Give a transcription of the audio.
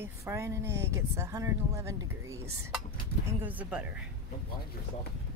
Frying an egg, it's 111 degrees. In goes the butter. Don't blind yourself.